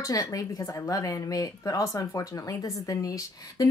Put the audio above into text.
Fortunately, because I love anime, but also unfortunately, this is the niche, the